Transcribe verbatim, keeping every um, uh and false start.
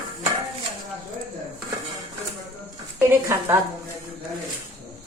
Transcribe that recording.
खातात.